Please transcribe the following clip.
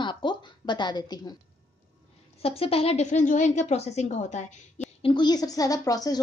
आपको बता देती हूँ। सबसे पहला डिफरेंस जो है इनका प्रोसेसिंग का होता है। इनको ये सबसे ज़्यादा प्रोसेस।